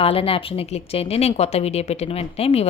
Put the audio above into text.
All అనే ఆప్షన్ని click చేయండి. నేను కొత్త వీడియో పెట్టిన వెంటనే మీ